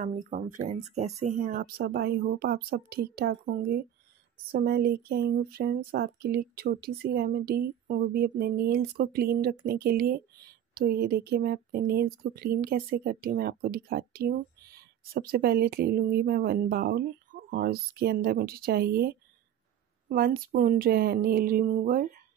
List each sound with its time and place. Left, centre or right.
0.0 s speech: right